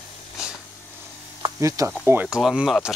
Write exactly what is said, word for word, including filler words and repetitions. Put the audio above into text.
Итак, ой, клонатор.